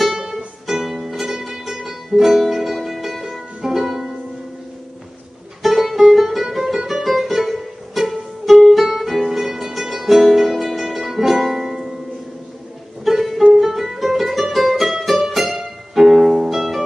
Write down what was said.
(no speech)